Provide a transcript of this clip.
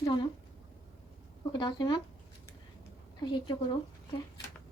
나오네요. 이렇게 나왔으면 다시 이쪽으로 이렇게.